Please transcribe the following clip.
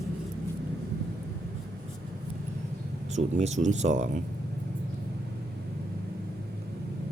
สูตรมี02